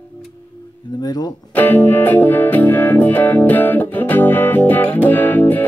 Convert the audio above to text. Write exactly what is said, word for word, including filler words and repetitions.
in the middle.